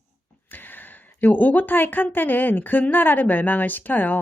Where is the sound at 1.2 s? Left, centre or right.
Left.